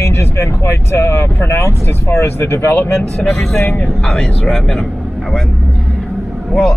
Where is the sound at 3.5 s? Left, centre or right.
Left.